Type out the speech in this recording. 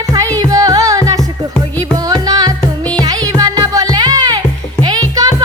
খাইব না, সুখ হইব না, তুমি আইবা না বলে এই।